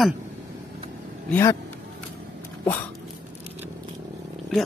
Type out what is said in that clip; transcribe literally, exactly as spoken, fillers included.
Lihat. Wah. Lihat.